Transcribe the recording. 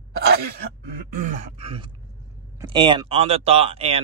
And on the top and